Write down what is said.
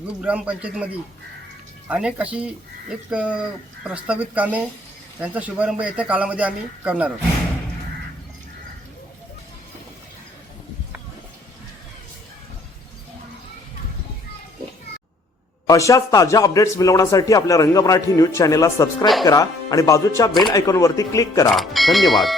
Group ग्रामपंचायतीमध्ये अनेक अशी एक प्रस्तावित कामे त्यांचा शुभारंभ येत्या काळामध्ये आम्ही करणार आहोत. अशाच ताज्या अपडेट्स मिळवण्यासाठी आपल्या रंग मराठी न्यूज चॅनेलला सबस्क्राईब करा आणि बाजूच्या बेल आयकॉनवरती क्लिक करा. धन्यवाद.